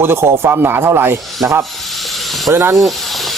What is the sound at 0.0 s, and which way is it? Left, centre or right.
Speech, right.